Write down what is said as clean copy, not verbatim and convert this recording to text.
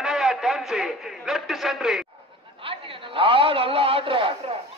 Dance left centre. நல்லா ஆடுற.